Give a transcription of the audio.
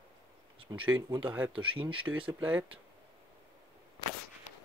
Dass man schön unterhalb der Schienenstöße bleibt.